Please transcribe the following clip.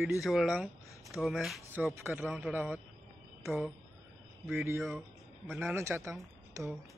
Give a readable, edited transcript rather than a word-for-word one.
Video छोड़ रहा हूँ, तो मैं शॉप कर रहा हूँ थोड़ा बहुत, तो वीडियो बनाना चाहता हूँ। तो।